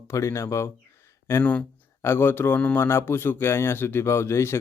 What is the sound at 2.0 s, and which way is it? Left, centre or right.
Speech, left.